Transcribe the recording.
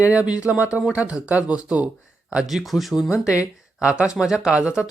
आणि अभिजितला मात्र मोठा धक्काच बसतो. आजी खुश होऊन म्हणते, आकाश माझ्या काळजाचा.